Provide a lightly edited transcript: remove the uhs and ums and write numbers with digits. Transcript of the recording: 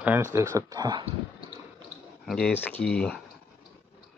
Friends देख सकते हैं ये इसकी।